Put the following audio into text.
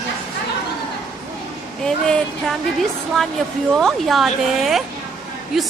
Evet, pembe bir slime yapıyor Yade. Yusuf.